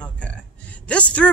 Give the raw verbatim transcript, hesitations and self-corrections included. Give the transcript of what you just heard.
Okay. This threw